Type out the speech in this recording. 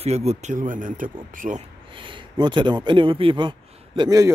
Feel good till when dem take up. So, mi take dem up. Anyway, my people, let me hear your